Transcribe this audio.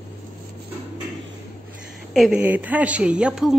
Evet, her şey yapılmış.